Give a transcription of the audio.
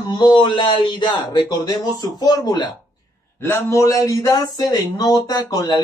Molalidad, recordemos su fórmula. La molalidad se denota con la